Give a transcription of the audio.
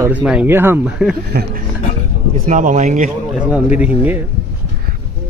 और इसमें आएंगे हम। इसमें आप हम आएंगे, इसमें हम भी दिखेंगे।